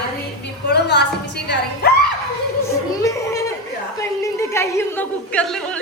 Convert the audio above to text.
ഇപ്പോഴും washing machine കറങ്ങി. പെണ്ണിന്റെ കയ്യുമ്മ കുക്കറിൽ.